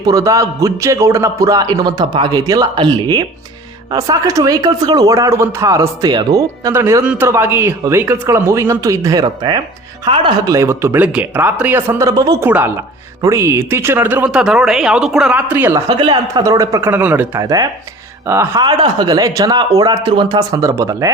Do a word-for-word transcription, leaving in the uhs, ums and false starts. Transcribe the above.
ಪುರದ ಗುಜ್ಜೆಗೌಡನಪುರ ಎನ್ನುವಂಥ ಭಾಗ ಇದೆಯಲ್ಲ, ಅಲ್ಲಿ ಆ, ಸಾಕಷ್ಟು ವೆಹಿಕಲ್ಸ್ಗಳು ಓಡಾಡುವಂತಹ ರಸ್ತೆ ಅದು. ಅಂದ್ರೆ ನಿರಂತರವಾಗಿ ವೆಹಿಕಲ್ಸ್ಗಳ ಮೂವಿಂಗ್ ಅಂತೂ ಇದ್ದೇ ಇರುತ್ತೆ. ಹಾಡ ಹಗಲ ಇವತ್ತು ಬೆಳಗ್ಗೆ, ರಾತ್ರಿಯ ಸಂದರ್ಭವೂ ಕೂಡ ಅಲ್ಲ. ನೋಡಿ, ಇತ್ತೀಚೆಗೆ ನಡೆದಿರುವಂತಹ ದರೋಡೆ ಯಾವುದು ಕೂಡ ರಾತ್ರಿ ಅಲ್ಲ, ಹಗಲೇ ಅಂತಹ ದರೋಡೆ ಪ್ರಕರಣಗಳು ನಡೀತಾ ಇದೆ. ಆ, ಹಾಡ ಹಗಲೆ ಜನ ಓಡಾಡ್ತಿರುವಂತಹ ಸಂದರ್ಭದಲ್ಲೇ.